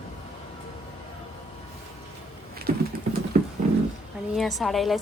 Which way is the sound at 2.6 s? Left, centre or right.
Right.